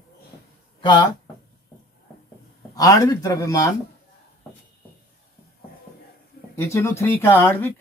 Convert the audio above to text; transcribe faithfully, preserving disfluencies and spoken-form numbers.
का आणविक द्रव्यमान, H N O three का आणविक।